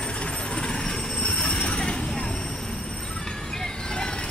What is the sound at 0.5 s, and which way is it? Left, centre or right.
Train, centre.